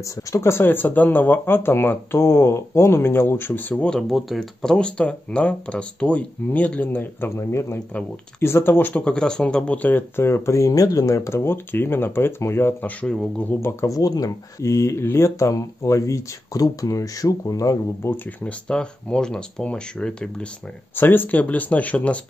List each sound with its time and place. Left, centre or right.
0.0 s speech: left
3.7 s speech: centre
9.0 s speech: centre; by 12.7 s left
12.8 s speech: centre
13.5 s speech: left
14.6 s speech: left
18.0 s speech: left
18.4 s speech: centre
20.9 s speech: left